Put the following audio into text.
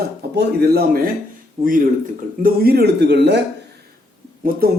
அப்போ இது எல்லாமே உயிர் எழுத்துக்கள். இந்த உயிர் எழுத்துக்கள்ல மொத்தம்.